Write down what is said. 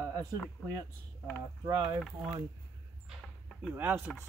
Acidic plants thrive on, you know, acids.